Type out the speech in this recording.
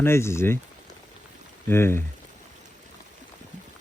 환해지지. 예.